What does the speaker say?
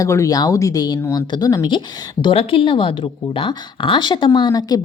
ಯಾವುದಿದೆ ಎನ್ನುವಂಥದ್ದು ನಮಗೆ ದೊರಕಿಲ್ಲವಾದರೂ ಕೂಡ ಆ ಶತಮಾನಕ್ಕೆ.